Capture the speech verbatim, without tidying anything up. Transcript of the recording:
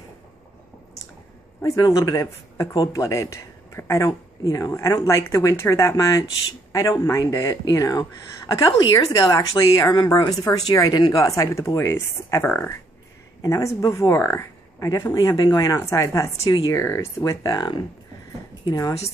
Always been a little bit of a cold-blooded. I don't, you know, I don't like the winter that much. I don't mind it, you know. A couple of years ago, actually, I remember it was the first year I didn't go outside with the boys ever. And that was before. I definitely have been going outside the past two years with them. You know, I was just